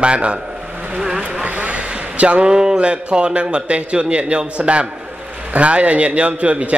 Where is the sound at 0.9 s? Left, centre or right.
Centre.